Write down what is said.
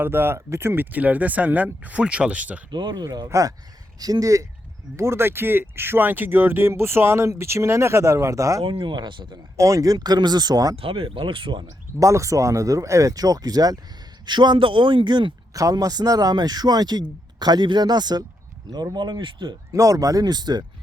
Bütün bitkilerde seninle full çalıştık. Doğrudur abi. Ha, şimdi buradaki şu anki gördüğüm bu soğanın biçimine ne kadar var daha? 10 gün var hasadına. 10 gün kırmızı soğan. Tabii balık soğanı. Balık soğanıdır. Evet, çok güzel. Şu anda 10 gün kalmasına rağmen şu anki kalibre nasıl? Normalin üstü. Normalin üstü.